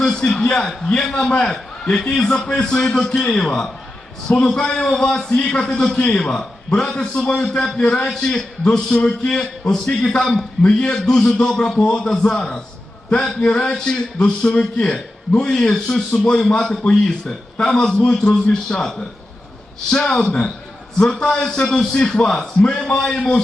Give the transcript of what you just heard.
5 є намет, який записує до Києва. Спонукаємо вас їхати до Києва, брати з собою теплі речі, дощовики, оскільки там не є дуже добра погода зараз. Теплі речі, дощовики, ну і щось з собою мати поїсти. Там вас будуть розміщати. Ще одне. Звертаюся до всіх вас. Ми маємо